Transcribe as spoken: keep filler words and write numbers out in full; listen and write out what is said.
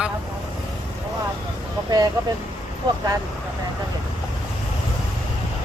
เพราะว่ากาแฟก็เป็นพวกกันกาแฟก็เป็น